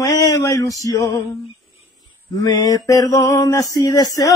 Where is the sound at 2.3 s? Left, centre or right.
Left.